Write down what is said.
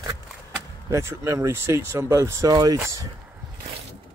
Electric memory seats on both sides.